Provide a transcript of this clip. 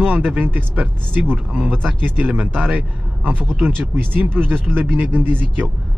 Nu am devenit expert, sigur, am învățat chestii elementare, am făcut un circuit simplu și destul de bine gândit, zic eu.